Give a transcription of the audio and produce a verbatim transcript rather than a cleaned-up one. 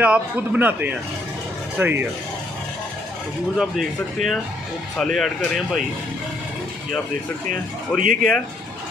आप खुद बनाते हैं, सही है। तो व्यूअर्स आप देख सकते हैं वो मसाले ऐड कर रहे हैं भाई, ये आप देख सकते हैं। और ये क्या है?